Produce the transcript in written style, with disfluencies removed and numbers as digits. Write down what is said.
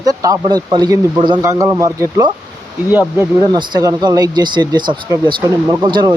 Top అనేది పలికింది ఇప్పుడు దాకా అంగళ్ళ మార్కెట్లో. ఇది అప్డేట్. వీడియో నచ్చితే కనుక లైక్ చేసి, షేర్ చేసి, సబ్స్క్రైబ్ చేసుకొని. మొలకల చెరువు.